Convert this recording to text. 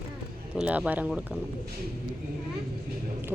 തുലാഭാരം കൊടുക്കുന്നത്.